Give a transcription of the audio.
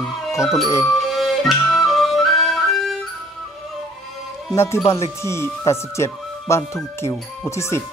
ของตนเองณที่บ้านเลขที่ 87 บ้านทุ่งกิ่วหมู่ที่ 10